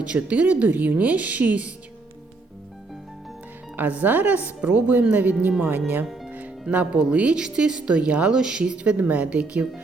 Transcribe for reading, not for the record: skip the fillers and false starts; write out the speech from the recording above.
4 дорівнює 6. А зараз спробуємо на віднімання. На поличці стояло 6 ведмедиків.